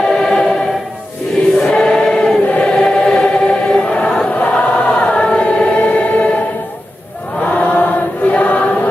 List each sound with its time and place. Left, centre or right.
0.1 s choir: centre
1.6 s choir: centre
2.4 s choir: left
2.7 s choir: centre
4.3 s choir: left
7.5 s choir: left